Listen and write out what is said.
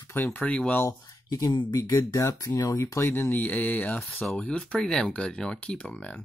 Playing pretty well. He can be good depth. You know, he played in the AAF, so he was pretty damn good. You know, keep him, man.